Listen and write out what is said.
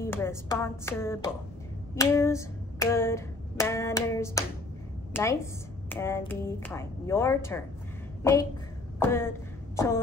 Responsible. Use good manners. Be nice and be kind. Your turn. Make good choices.